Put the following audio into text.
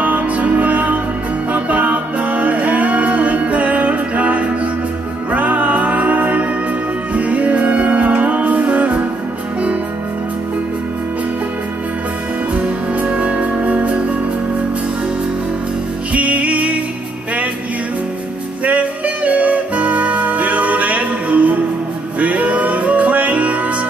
Too well about the hell and paradise right here on earth. Keep and use it, build and move it, claims.